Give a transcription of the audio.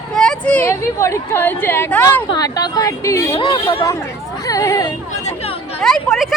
পেয়েছি। হেভি পরীক্ষা হয়েছে, একদম ফাটাফাটি। ও বাবা, এই পরীক্ষা।